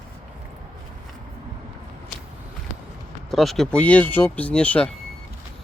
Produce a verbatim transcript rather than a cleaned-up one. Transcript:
Трошки поїжджу, пізніше.